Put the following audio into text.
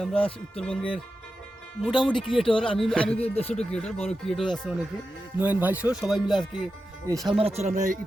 আমরা উত্তরবঙ্গের মোটামুটি ক্রিয়েটর, আমি ছোট ক্রিয়েটর, বড় ক্রিয়েটর আছে অনেকে, নয়ন ভাই সহ সবাই মিলে আজকে এই শালমারার চর আমরা।